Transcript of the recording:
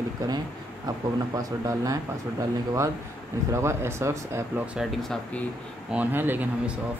Click करें, आपको अपना पासवर्ड डालना है। पासवर्ड डालने के बाद लिख रहा होगा Asus app lock settings आपकी ऑन है, लेकिन हम इसे ऑफ।